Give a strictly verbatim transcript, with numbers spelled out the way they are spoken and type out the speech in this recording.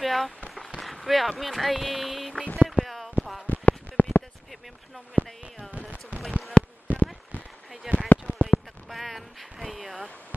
វាវាអត់មានអីនេះទេវាគ្រាន់វាមានទេសភាពមានភ្នំមានអីនៅជុំវិញនឹងអញ្ចឹងណាហើយយើងអាចចូលលេងទឹកបានហើយ។